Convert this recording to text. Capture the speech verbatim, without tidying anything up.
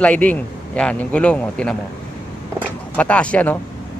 Sliding. Yan, yung gulong, oh, tingnan mo. Mataas yan, oh.